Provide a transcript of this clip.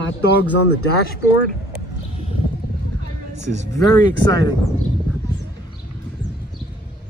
Hot dogs on the dashboard. This is very exciting.